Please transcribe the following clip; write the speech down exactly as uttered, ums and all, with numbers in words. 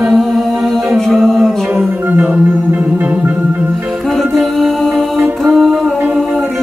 Kada.